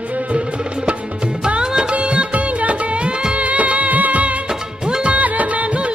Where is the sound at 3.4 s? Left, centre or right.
Right.